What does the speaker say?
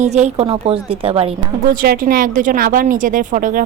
নিজেই কোনো পোজ দিতে পারি না। গুজরাটি নায়ক দুজন আবার নিজেদের ফটোগ্রাফ।